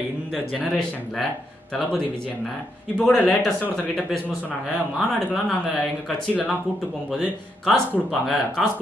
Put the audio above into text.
இந்த ஜெனரேஷனில் தளபதி விஜய் என்ன இப்போ கூட லேட்டஸ்ட்டாக ஒருத்தர்கிட்ட பேசும்போது சொன்னாங்க, மாநாடுக்கெல்லாம் நாங்கள் எங்கள் கட்சியிலலாம் கூப்பிட்டு போகும்போது காசு கொடுப்பாங்க, காசு.